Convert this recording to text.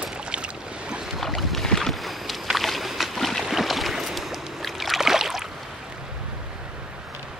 (no speech)